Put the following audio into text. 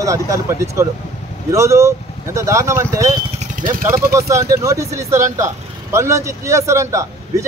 అధికారులు పట్టించుకోడు. ఈరోజు ఎంత దారుణం అంటే మేము కడపకు వస్తామంటే నోటీసులు ఇస్తారంట, పనుల నుంచి తీయేస్తారంట.